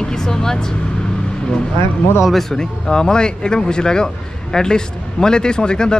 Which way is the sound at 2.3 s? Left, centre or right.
Centre.